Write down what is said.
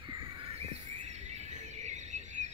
(no speech)